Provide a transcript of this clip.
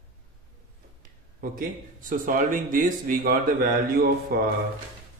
Okay, so solving this, we got the value of